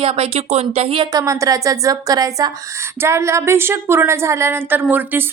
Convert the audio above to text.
यापैकी कोणत्याही एका मंत्राचा जप करायचा. जलाभिषेक पूर्ण झाल्यानंतर मूर्ती.